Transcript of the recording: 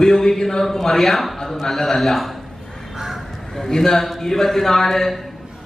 ഉപയോഗിക്കുന്നവർക്കും അറിയാം അത് നല്ലതല്ല. ഇന്ന് 24.